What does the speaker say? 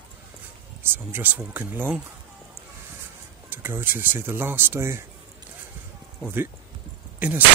So I'm just walking along to go to see the last day of the Inner.